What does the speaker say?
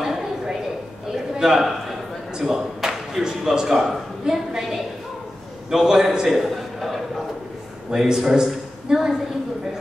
I don't think you have to write it. Do you have to write it? Not too long. He or she loves God. You have to write it? No, go ahead and say it. Ladies first. No, I said you go first.